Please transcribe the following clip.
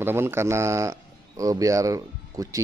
Teman-teman, karena biar kucing.